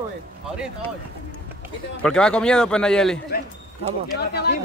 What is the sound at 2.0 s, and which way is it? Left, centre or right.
A man's voice, centre.